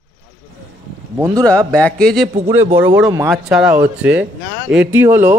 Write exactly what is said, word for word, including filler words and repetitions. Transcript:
বন্ধুরা, ব্যাকে যে পুকুরে বড় বড় মাছ ছাড়া হচ্ছে, এটি হলো।